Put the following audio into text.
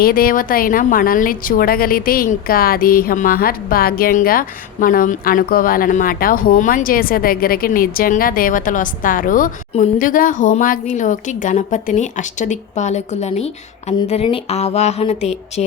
ఏ దేవత అయినా మనల్ని చూడగలిగితే ఇంకా అది మహర్భాగ్యంగా మనం అనుకోవాలన్నమాట. హోమం చేసే దగ్గరికి నిజంగా దేవతలు వస్తారు. ముందుగా హోమాగ్నిలోకి గణపతిని, అష్టదిక్పాలకులని అందరినీ ఆవాహన.